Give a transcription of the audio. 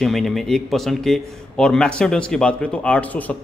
6 महीने में 1% के। और मैक्सिमम रिटर्न्स की बात करें तो 800।